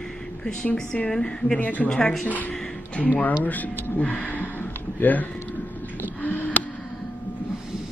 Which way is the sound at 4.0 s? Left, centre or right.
Left.